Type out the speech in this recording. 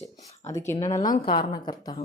அதுக்கு என்னென்னலாம் காரணக்கர்த்தா.